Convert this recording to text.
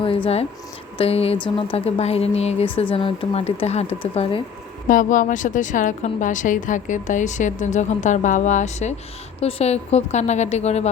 হয়ে যায়, তো এই জন্য তাকে বাইরে নিয়ে গেছে যেন একটু মাটিতে হাঁটাতে পারে। বাবু আমার সাথে সারাক্ষণ বাসায় থাকে, তাই সে যখন তার বাবা আসে তো সে খুব কান্নাকাটি করে।